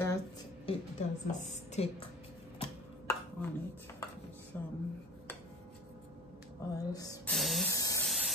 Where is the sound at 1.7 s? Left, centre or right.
Centre.